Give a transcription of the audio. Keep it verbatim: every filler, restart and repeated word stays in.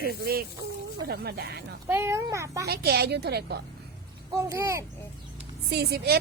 ถึกเลขอู้บ่ธรรมดาเนาะ ไปเรื่องหมาปะ แม่แก่อายุเท่าไหร่เกาะ กรุงเทพ สี่สิบเอ็ด